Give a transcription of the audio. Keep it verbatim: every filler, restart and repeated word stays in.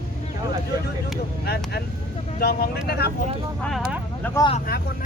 หยุดหยุดหยุดหยุดอันอันจองของนึงนะครับผม แล้วก็หาคน